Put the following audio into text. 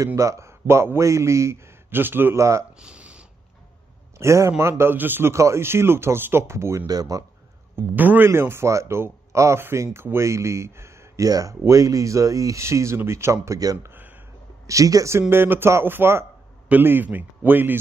That, but Weili just looked like, yeah, man, that just look out. She looked unstoppable in there, man. Brilliant fight, though. I think Weili, yeah, Weili's, she's going to be champ again. She gets in there in the title fight, believe me, Weili's